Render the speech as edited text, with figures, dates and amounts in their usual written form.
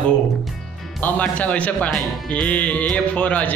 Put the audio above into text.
हम मास्टर साहब ऐसे पढ़ाई, A for.